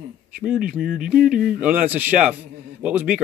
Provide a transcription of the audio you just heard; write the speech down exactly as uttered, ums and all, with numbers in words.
Smeardy, smeardy, smeardy. Oh, that's a chef. What was Beaker?